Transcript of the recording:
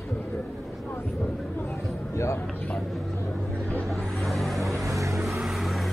Yeah.